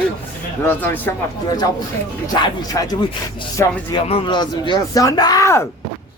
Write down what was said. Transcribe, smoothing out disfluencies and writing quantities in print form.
Birazdan işe başlayacağım. Kendi kendimi işimi yemem lazım diyor. Sen ne?